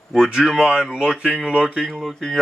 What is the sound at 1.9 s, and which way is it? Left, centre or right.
Speech, centre.